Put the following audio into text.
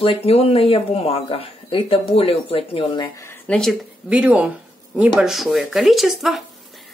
Уплотненная бумага. Это более уплотненная. Значит, берем небольшое количество.